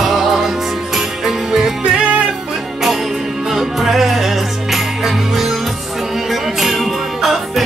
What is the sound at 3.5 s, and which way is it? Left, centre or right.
Music, centre.